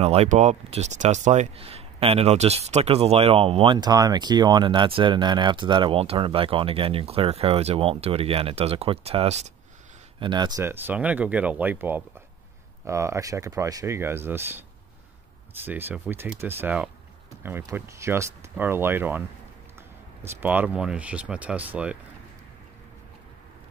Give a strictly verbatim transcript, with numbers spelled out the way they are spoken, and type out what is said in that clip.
A light bulb, just a test light, and it'll just flicker the light on one time, a key on, and that's it. And then after that, it won't turn it back on again. You can clear codes, it won't do it again. It does a quick test, and that's it. So I'm gonna go get a light bulb. Uh, actually, I could probably show you guys this. Let's see. So if we take this out and we put just our light on, this bottom one is just my test light.